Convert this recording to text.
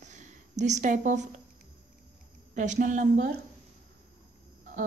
This type of rational number.